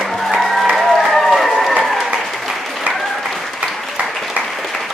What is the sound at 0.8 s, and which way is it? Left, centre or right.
Run, centre.